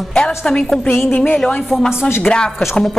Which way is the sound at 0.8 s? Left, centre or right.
Left.